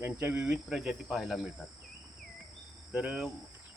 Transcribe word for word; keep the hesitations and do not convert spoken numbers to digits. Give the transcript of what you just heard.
यांच्या विविध प्रजाती पाहायला मिळतात. तर.